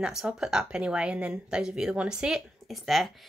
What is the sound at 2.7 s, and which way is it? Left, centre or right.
Speech, centre.